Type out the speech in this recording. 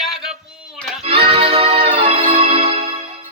ग पुढ.